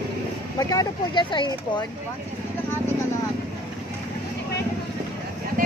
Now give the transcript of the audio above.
Magkano po dyan sa hipon? 160 lang ate kalahati.